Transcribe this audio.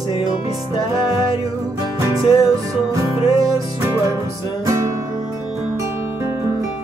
Seu mistério, seu sofrer, sua ilusão.